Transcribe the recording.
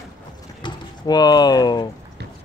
Whoa.